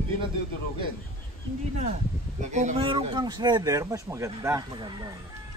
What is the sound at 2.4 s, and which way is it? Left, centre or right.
Speech, right.